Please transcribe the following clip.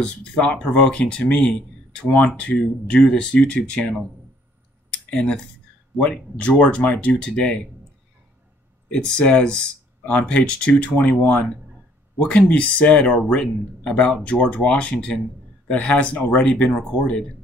Was thought-provoking to me to want to do this YouTube channel and what George might do today. It says on page 221, what can be said or written about George Washington that hasn't already been recorded?